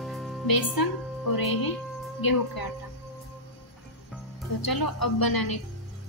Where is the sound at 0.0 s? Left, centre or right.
Centre.